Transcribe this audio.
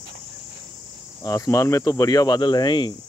आसमान में तो बढ़िया बादल हैं ही।